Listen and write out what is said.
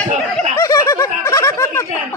Satu-satu kita bagikan.